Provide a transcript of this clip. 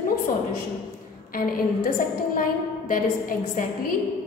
No solution. An intersecting line that is exactly